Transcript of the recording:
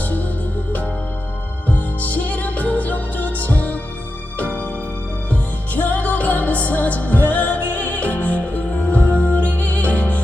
주는 싫은 표정조차 결국엔 부서진 향이 우리.